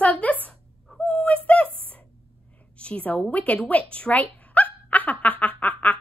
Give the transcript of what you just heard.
Of this, who is this? She's a wicked witch, right?